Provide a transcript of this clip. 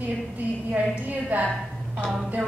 The idea that there